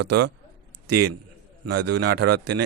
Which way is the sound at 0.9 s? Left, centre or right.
Right.